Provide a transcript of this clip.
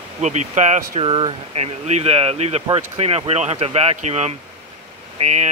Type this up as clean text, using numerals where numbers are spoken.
We'll be faster and leave the parts clean enough we don't have to vacuum them. And